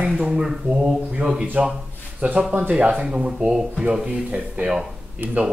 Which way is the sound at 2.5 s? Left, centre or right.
Right.